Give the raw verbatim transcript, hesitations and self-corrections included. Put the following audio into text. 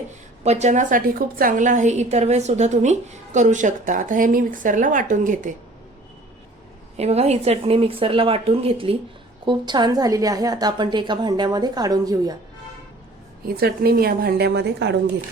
पचनासाठी खूप चांगलं आहे. इतर वेळेस सुद्धा तुम्ही करू शकता. आता हे मी मिक्सरला वाटून घेते. हे बघा, ही चटणी मिक्सरला वाटून घेतली, खूप छान झालेली आहे. आता आपण ते एका भांड्यामध्ये काढून घेऊया. ही चटणी मी या भांड्यामध्ये काढून घेतली.